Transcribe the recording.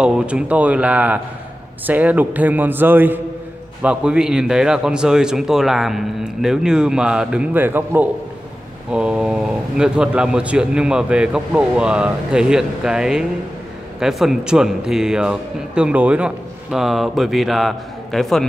Chúng tôi là sẽ đục thêm con dơi. Và quý vị nhìn thấy là con dơi chúng tôi làm, nếu như mà đứng về góc độ nghệ thuật là một chuyện, nhưng mà về góc độ thể hiện cái phần chuẩn thì cũng tương đối đó. Bởi vì là cái phần.